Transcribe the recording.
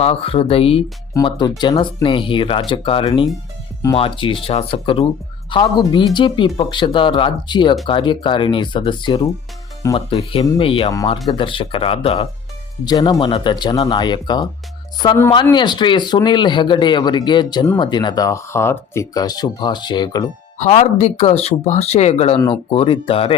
ಹೃದಯಿ ಮತ್ತು ಜನಸ್ನೇಹಿ ರಾಜಕಾರಣಿ, ಮಾಜಿ ಶಾಸಕರು ಹಾಗೂ ಬಿಜೆಪಿ ಪಕ್ಷದ ರಾಜ್ಯ ಕಾರ್ಯಕಾರಿಣಿ ಸದಸ್ಯರು ಮತ್ತು ಹೆಮ್ಮೆಯ ಮಾರ್ಗದರ್ಶಕರಾದ ಜನಮನದ ಜನನಾಯಕ ಸನ್ಮಾನ್ಯ ಶ್ರೀ ಸುನಿಲ್ ಹೆಗಡೆಯವರಿಗೆ ಜನ್ಮದಿನದ ಹಾರ್ದಿಕ ಶುಭಾಶಯಗಳು. ಹಾರ್ದಿಕ ಶುಭಾಶಯಗಳನ್ನು ಕೋರಿದ್ದಾರೆ.